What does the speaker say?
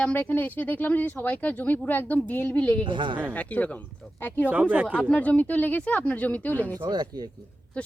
আমরা এখানে এসে দেখলাম যে সবাইকার জমি পুরো একদম বিএলবি লেগে গেছে। হ্যাঁ, একই রকম। একই রকম সব একই। আপনার জমিতেও লেগেছে, আপনার জমিতেও লেগেছে। সব একই একই। তো।